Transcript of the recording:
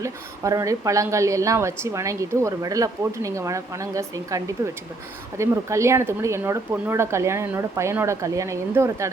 வரனுடைய பழங்கள் எல்லாம் வச்சு வணங்கிட்டு ஒரு வெடலை போட்டு நீங்கள் வணங்க கண்டிப்பாக வெற்றி பெறும். அதே மாதிரி கல்யாணத்துக்கு முன்னாடி என்னோடய பொண்ணோட கல்யாணம், என்னோடய பையனோட கல்யாணம், எந்த ஒரு தடை.